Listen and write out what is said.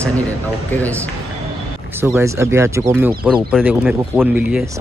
नहीं रहता। Okay guys, so guys अभी आ चुका हूँ मैं ऊपर। ऊपर देखो मेरे को कौन मिली है।